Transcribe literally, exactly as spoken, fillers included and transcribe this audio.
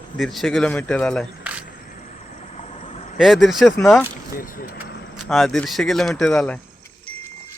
दीडशे किलोमीटर आलाय. हे दीडशेच ना? हा, दीडशे किलोमीटर आलाय.